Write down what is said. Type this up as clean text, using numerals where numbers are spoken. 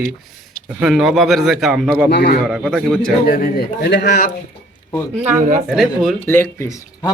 নবাবের যে কাম, নবাবগিরি হরা কথা কি বলছেন? এনে হাফ ফুল, এনে ফুল লেগ পিস।